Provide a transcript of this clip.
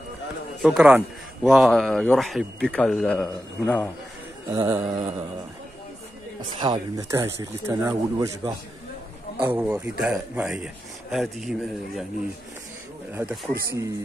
شكرا. ويرحب بك هنا أصحاب المتاجر لتناول وجبة أو غذاء معين. هذه يعني هذا كرسي.